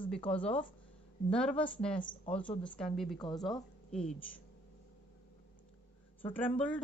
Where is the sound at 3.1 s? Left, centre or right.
Centre.